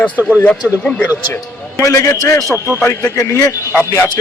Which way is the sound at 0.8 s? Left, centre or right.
Centre.